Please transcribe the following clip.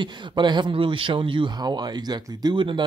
But I haven't really shown you how I exactly do it, and I